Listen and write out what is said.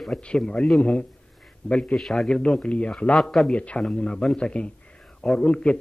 अच्छे मुअल्लिम हों, बल्कि शागिर्दों के लिए अखलाक का भी अच्छा नमूना बन सकें और उनके।